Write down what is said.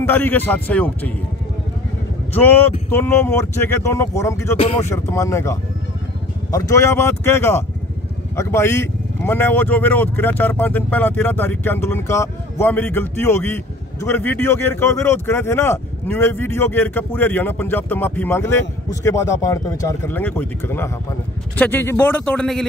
ईमानदारी के साथ सहयोग चाहिए। जो दोनों मोर्चे के दोनों फोरम की जो दोनों शर्त मानेगा और जो यह बात कहेगा अगर भाई मैंने वो जो विरोध करा 4-5 दिन पहला 13 तारीख के आंदोलन का, वह मेरी गलती होगी। जो अगर वीडियो गेर का विरोध करे थे ना, न्यू वीडियो गेर का पूरे हरियाणा पंजाब तक माफी मांग ले, उसके बाद आप आने पे विचार कर लेंगे, कोई दिक्कत ना। हाँ। अच्छा जी, बॉर्डर तोड़ने के लिए।